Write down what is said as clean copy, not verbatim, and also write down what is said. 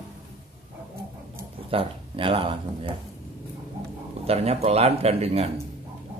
Putar, nyala langsung ya. Putarnya pelan dan ringan.